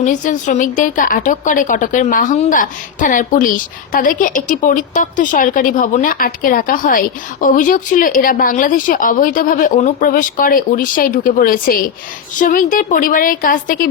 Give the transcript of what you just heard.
19 জন শ্রমিকদেরকে আটক করে কটকের মাহাঙ্গা থানার পুলিশ। তাদেরকে একটি পরিত্যক্ত সরকারি ভবনে আটকে রাখা হয়। অভিযোগ ছিল, এরা বাংলাদেশে অবৈধভাবে অনুপ্রবেশ করে উড়িষ্যায় ঢুকে পড়েছে। শ্রমিকদের পরিবারের কাছ থেকে